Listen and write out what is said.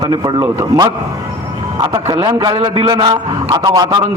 पडलं होतं. मग आता कल्याण काळेला दिलं ना, आता वातावरण.